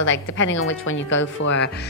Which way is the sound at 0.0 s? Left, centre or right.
Left.